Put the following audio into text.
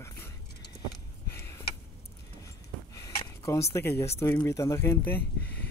Conste que yo estuve invitando gente.